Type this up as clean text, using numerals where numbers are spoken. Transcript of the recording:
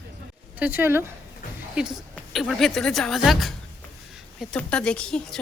তো চলো এবার ভেতরে যাওয়া যাক, ভেতরটা দেখি।